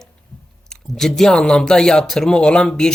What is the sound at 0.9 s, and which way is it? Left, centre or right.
Speech, centre.